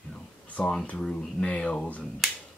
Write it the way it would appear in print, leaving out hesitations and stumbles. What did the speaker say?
sawing through nails and